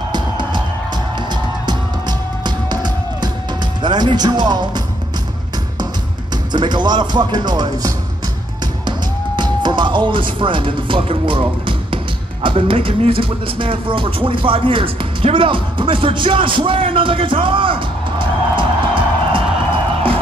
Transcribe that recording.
Then I need you all to make a lot of fucking noise for my oldest friend in the fucking world. I've been making music with this man for over 25 years. Give it up for Mr. Josh Rand on the guitar!